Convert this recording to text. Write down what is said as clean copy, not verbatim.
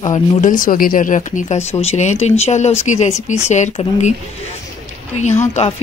Noodles वगैरह रखने का सोच रहे हैं, तो इंशाल्लाह उसकी रेसिपी शेयर करूँगी। तो यहाँ काफ़ी।